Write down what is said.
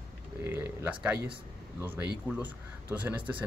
Las calles, los vehículos. Entonces, en este